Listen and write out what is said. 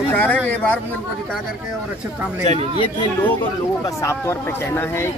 ये बार भी उनको जिता करके और अच्छे काम लेंगे। चलिए, ये थे लोग और लोगों का साफ तौर पे कहना है।